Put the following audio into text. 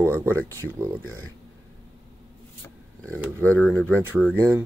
What a cute little guy. And a veteran adventurer again.